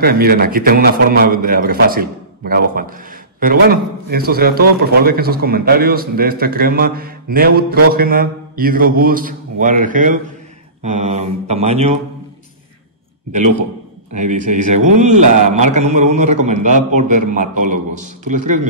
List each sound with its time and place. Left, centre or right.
0.0 s a man's voice: right
10.8 s mantra: centre
14.1 s a man's voice: centre